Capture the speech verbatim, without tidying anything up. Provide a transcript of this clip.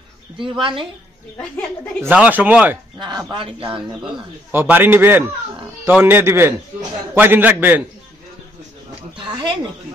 দিবানি। যাওয়ার সময়? না, বাড়ি যাওয়া নেবো না। ও বাড়ি নিবেন, তখন নিয়ে দিবেন। কয়দিন রাখবেন? থাহে নাকি?